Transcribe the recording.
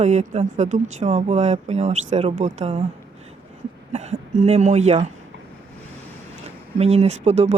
Я так задумчива була, я поняла, що це робота не моя. Мені не сподобалося.